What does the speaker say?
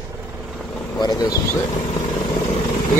Glória a Deus por você.